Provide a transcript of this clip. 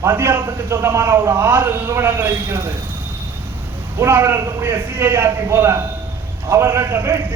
மத்திய அரசுக்கு சொந்தமான ஒரு 6 நிறுவனங்கள் இருக்கிறது. பூனாவில் இருக்கக்கூடிய CIRT போல அவர்கள்ட்ட போய்.